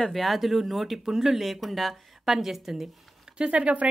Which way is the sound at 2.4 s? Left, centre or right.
Centre.